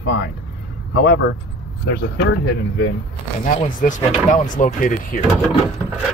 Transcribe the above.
Find. However, there's a third hidden VIN, and that one's this one. That one's located here.